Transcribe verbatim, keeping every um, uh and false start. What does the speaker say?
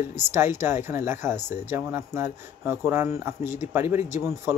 স্টাইলটা এখানে লেখা আছে। যেমন আপনার কোরআন, আপনি যদি পারিবারিক জীবন ফলো।